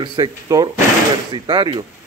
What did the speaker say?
Sector universitario.